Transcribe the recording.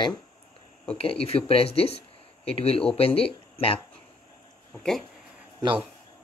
Okay, if you press this, it will open the map. Okay, now.